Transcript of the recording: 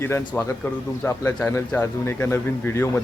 किरण स्वागत करतो तुमचं आपल्या चॅनलच्या अजून एका नवीन व्हिडिओमध्ये.